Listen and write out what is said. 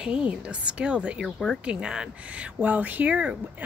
A skill that you're working on. Well, here